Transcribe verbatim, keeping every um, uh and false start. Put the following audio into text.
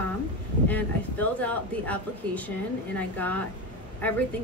And I filled out the application and I got everything.